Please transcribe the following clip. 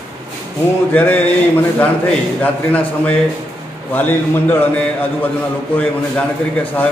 હું જ્યારે એ મને જાણ થઈ રાત્રિના સમયે વાલી મંડળ અને આજુબાજુના લોકોએ મને જાણ કરી કે સાહેબ.